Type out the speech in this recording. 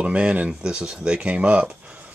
Them in, and they came up.